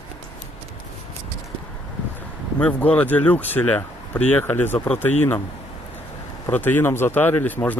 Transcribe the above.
Мы в городе Люкселе приехали за протеином. Протеином затарились, можно.